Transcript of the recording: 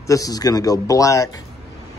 This is going to go black.